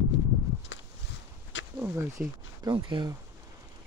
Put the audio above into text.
Go on, Rosie. Go on, girl.